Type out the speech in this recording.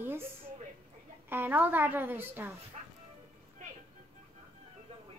And all that other stuff.